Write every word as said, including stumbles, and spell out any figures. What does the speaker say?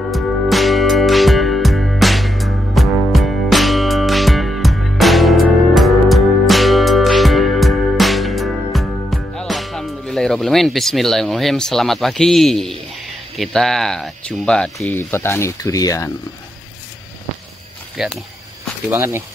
Alhamdulillahirobbilalamin. Bismillahirrahmanirrahim. Selamat pagi. Kita jumpa di petani durian. Lihat nih, gede banget nih.